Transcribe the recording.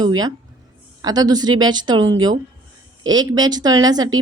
घेऊया. आता दुसरी बॅच तळून घेऊ. एक बॅच तळण्यासाठी.